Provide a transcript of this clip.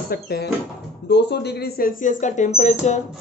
सकते हैं। 200 degree Celsius का टेम्परेचर।